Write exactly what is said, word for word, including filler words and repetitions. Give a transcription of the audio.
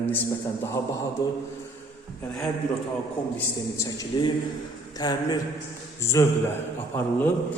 Nisbətən daha bahadır. Yəni hər bir otağa kombi sistemi çəkilib, təmir zövqlə aparılıb.